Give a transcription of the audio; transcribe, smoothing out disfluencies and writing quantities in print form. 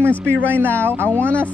Speed right now. I want to